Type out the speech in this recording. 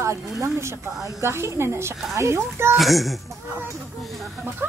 Gulang na siya kaayo. Gahi na na siya kaayo. Maka.